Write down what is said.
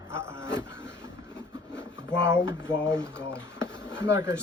Aa. Wow. Şimdi arkadaşlar.